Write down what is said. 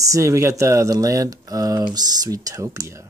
See, we got the land of Sweetopia.